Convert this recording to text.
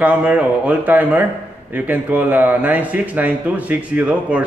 Comer o old-timer, you can call 9692-6046.